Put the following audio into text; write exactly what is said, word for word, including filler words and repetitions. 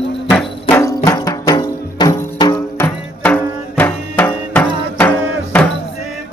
(no speech)